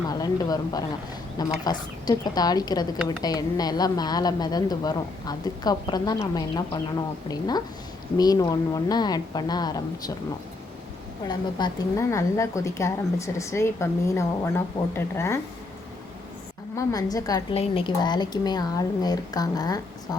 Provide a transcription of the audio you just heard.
மலண்டு வரும் பாருங்கள். நம்ம ஃபஸ்ட்டு தாளிக்கிறதுக்கு விட்ட எண்ணெய் எல்லாம் மேலே மிதந்து வரும். அதுக்கப்புறம் தான் நம்ம என்ன பண்ணணும் அப்படின்னா மீன் ஒன்று ஒன்றா ஆட் பண்ண ஆரம்பிச்சிடணும். குழம்பு பார்த்திங்கன்னா நல்லா கொதிக்க ஆரம்பிச்சிருச்சு. இப்போ மீனை ஒவ்வொன்றா போட்டுடுறேன். அம்மா மஞ்சக்காட்டில் இன்றைக்கி வேலைக்குமே ஆளுங்க இருக்காங்க. ஸோ.